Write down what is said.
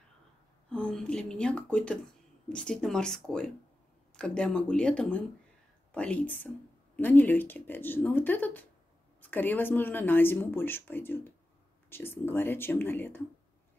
Для меня какой-то действительно морской, когда я могу летом им политься. Но не легкий, опять же. Но вот этот, скорее, возможно, на зиму больше пойдет, честно говоря, чем на лето.